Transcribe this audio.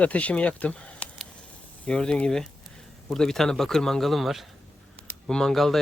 Ateşimi yaktım. Gördüğün gibi burada bir tane bakır mangalım var. Bu mangalda